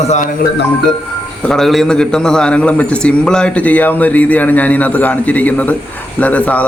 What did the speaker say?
സാധനങ്ങൾ നമുക്ക് കടകളിൽ നിന്ന് കിട്ടുന്ന സാധനങ്ങളും വെച്ച് സിമ്പിളായിട്ട് ചെയ്യാവുന്ന ഒരു രീതിയാണ് ഞാൻ ഇതിനകത്ത് കാണിച്ചിരിക്കുന്നത്. അല്ലാതെ സാധാ.